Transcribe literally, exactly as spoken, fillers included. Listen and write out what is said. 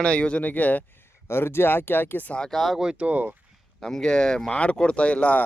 ಯೋಜನೆಗೆ ಅರ್ಜಿ ಹಾಕಿ ಹಾಕಿ ಸಾಕಾಗೋಯ್ತು, ನಮಗೆ ಮಾಡಿಕೊಡ್ತಾ ಇಲ್ಲ.